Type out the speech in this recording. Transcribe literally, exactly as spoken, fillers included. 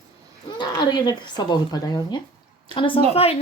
No, ale jednak słabo wypadają, nie? One są No. fajne.